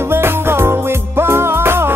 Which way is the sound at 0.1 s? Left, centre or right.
Right.